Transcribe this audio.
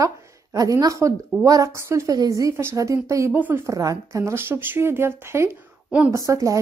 غادي ناخذ ورق sulfurisé فاش غادي نطيبو في الفران، كنرشو بشوية ديال الطحين ونبسط.